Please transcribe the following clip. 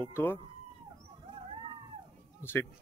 Voltou. Não sei.